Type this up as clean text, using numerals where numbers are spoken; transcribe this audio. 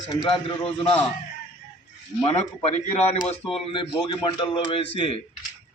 సంక్రాంతి రోజున మనకు పనికిరాని వస్తువుల్ని భోగి మంటల్లో వేసి.